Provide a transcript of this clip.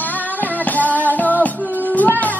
あなたの不安。